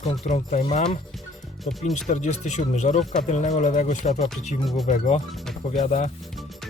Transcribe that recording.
Którą tutaj mam, to PIN 47, żarówka tylnego lewego światła przeciwmgłowego. Odpowiada.